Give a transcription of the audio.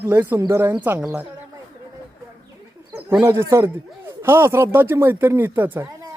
लय सुंदर आहे आणि चांगला आहे. कोणाची सर्दी? हा, श्रद्धाची मैत्रीण इथंच आहे.